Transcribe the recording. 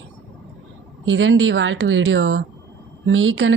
ఇదండి ఇవాల్టి వీడియో. మీకు కనుక.